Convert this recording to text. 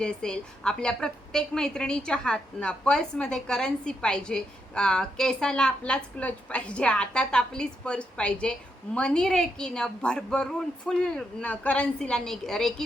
असेल. आपल्या प्रत्येक मैत्रिणीच्या हात पर्समध्ये करन्सी पाहिजे, केसाला आपलाच क्लच पाहिजे, हातात आपलीच पर्स पाहिजे. मनी रेकीनं भरभरून फुल करन्सीला रेकी.